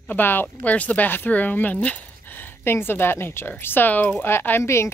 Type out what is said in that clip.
about where's the bathroom and things of that nature. So I'm being